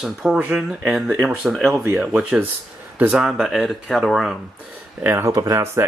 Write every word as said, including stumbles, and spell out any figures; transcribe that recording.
Emerson Portion and the Emerson Elvia, which is designed by Ed Calderon. And I hope I pronounced that